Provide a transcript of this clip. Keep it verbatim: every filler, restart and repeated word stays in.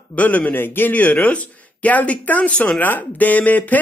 Bölümüne geliyoruz. Geldikten sonra D M P.